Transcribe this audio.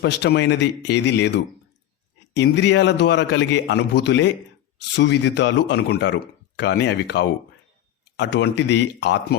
స్పష్టమైనది ఏదీ లేదు. ఇంద్రియాల ద్వారా కలిగే అనుభూతులే సువిదితాలు అనుకుంటారు, కానీ అవి కావు. అటువంటిది ఆత్మ.